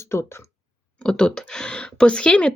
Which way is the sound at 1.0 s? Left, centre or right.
Centre.